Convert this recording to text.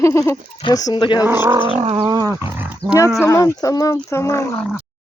En sonunda geldi Jüpiter. Ya tamam tamam tamam.